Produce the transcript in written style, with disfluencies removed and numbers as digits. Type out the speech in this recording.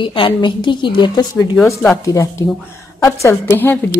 And mehndi की latest videos लाती रहती हूँ। अब चलते हैं वीडियो।